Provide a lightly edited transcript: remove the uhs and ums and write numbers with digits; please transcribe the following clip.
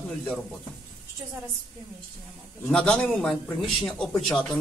Для роботи. Що зараз з приміщенням? На даний момент приміщення опечатане.